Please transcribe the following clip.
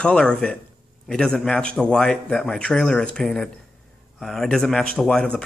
Color of it. It doesn't match the white that my trailer is painted. It doesn't match the white of the